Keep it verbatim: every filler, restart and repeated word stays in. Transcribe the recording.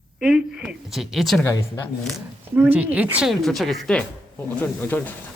일 층. 이제 일 층으로 가겠습니다. 네. 이제 일 층에 도착했을 때 어, 어떤 어떤.